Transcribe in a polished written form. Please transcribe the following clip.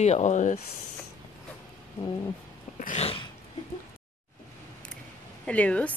All this. Hello.